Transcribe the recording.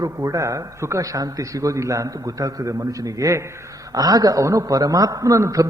ಕೂಡ ಸುಖ ಶಾಂತಿ ಸಿಗೋದಿಲ್ಲ ಅಂತ ಗೊತ್ತಾಗ್ತದೆ ಮನುಷ್ಯನಿಗೆ. ಆಗ ಅವನು ಪರಮಾತ್ಮನನ್ನು.